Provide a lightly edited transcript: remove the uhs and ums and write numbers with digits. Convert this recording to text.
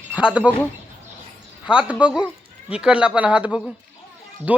हात बघू, हात बघू, इकडला पण हात बघू.